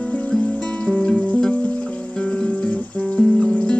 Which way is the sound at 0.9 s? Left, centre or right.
Centre.